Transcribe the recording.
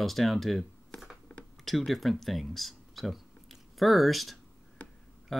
Down to two different things. So first,